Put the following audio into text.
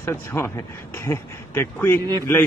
Sensazione che qui lei.